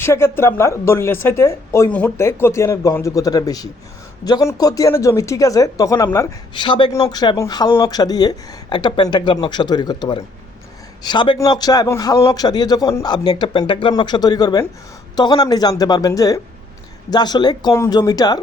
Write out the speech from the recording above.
সেক্ষেত্রে আপনার দলিলের সাথে ওই মুহূর্তে খতিয়ানের গ্রহণযোগ্যতাটা বেশি। যখন খতিয়ানের জমি ঠিক আছে, তখন আপনার সাবেক নকশা এবং হাল নকশা দিয়ে একটা পেন্টাগ্রাফ নকশা তৈরি করতে পারেন। সাবেক নকশা এবং হাল নকশা দিয়ে যখন আপনি একটা পেন্টাগ্রাম নকশা তৈরি করবেন, তখন আপনি জানতে পারবেন যে আসলে কম জমিটার